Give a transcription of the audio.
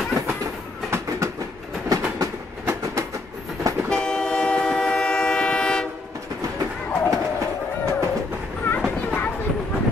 (no speech)